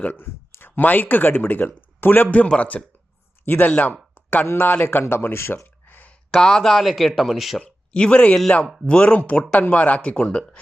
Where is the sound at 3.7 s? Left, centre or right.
Left.